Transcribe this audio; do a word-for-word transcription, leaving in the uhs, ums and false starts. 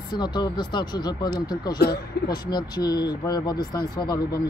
No to wystarczy, że powiem tylko, że po śmierci wojewody Stanisława Lubomirskiego